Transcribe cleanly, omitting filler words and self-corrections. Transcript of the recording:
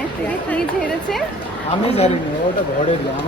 থেকে কি ঝেড়েছে? আমি জানি না, ওটা ঘরের।